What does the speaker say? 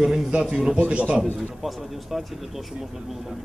Організацію роботи штабу. Запас радіостанцій для того, щоб можна було.